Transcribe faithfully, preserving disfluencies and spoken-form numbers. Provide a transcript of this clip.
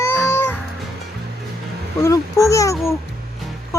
오늘은 포기하고.